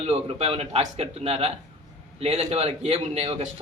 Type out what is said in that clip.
ఒక రూపాయి ఏమైనా ట్యాక్స్ కడుతున్నారా, లేదంటే వాళ్ళకి ఏమున్నాయి ఒక.